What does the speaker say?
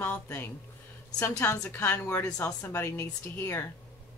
Thing. Sometimes a kind word is all somebody needs to hear.